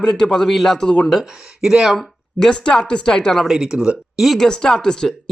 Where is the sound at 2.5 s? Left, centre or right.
Left.